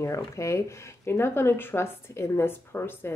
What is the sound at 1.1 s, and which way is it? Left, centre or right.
A woman's voice, left.